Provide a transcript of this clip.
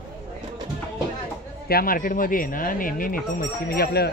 त्या मार्केटमध्ये आहे ना नेहमी नेतो मच्छी, म्हणजे आपलं.